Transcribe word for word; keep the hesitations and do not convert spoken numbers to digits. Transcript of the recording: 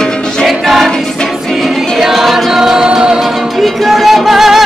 შეკარი სიცილიანო. ფიქრობა.